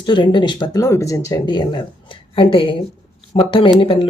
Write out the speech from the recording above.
2 నిష్పత్తిలో విభజించండి అన్నారు. అంటే మొత్తం ఎన్ని పెన్నులు?